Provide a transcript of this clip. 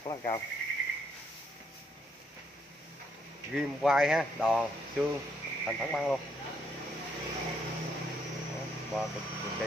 Rất là cao. Ghim vai ha, đòn, xương, thành thẳng băng luôn. Bò cực kỳ.